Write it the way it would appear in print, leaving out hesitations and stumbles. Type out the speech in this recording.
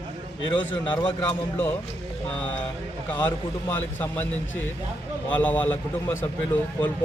ఈరోజు నర్వ గ్రామంలో ఒక 6 కుటుంబాలకు సంబంధించి వాళ్ళ వాళ్ళ కుటుంబ సభ్యులు.